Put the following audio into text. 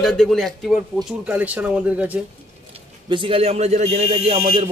দেখুন অ্যাক্টিভার প্রচুর কালেকশন আমাদের কাছে। বেসিক্যালি আমরা যেটা জেনে থাকি আমাদের।